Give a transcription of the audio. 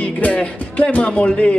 Tigre, tle imamo led.